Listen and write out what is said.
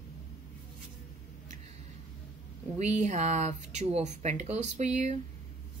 We have Two of Pentacles for you.